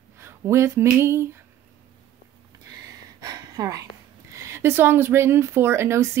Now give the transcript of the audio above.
With me. Alright. This song was written for Anosi